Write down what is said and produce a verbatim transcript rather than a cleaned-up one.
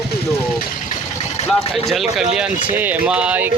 જલ કલ્યાણ છે, એમાં એક.